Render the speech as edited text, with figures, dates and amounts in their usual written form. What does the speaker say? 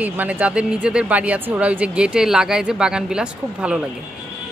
মানে যাদের নিজেদের বাড়ি আছে ওরা ওই যে গেটে লাগায় যে বাগান বিলাস, খুব ভালো লাগে।